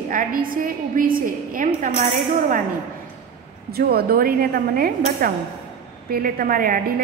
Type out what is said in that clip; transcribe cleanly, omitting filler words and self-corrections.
આડી છે, ઊભી છે, એમ તમારે દોરવાની. જુઓ, દોરીને તમને બતાવું. પહેલે તમારે આડી.